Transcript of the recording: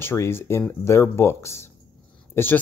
Entries in their books. It's just